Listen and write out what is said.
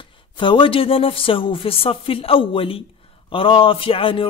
فوجد نفسه في الصف الأول رافعا.